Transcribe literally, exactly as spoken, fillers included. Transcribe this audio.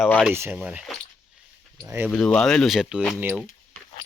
વાડી છે અમારે, એ બધું વાવેલું છે તુવેર ને એવું.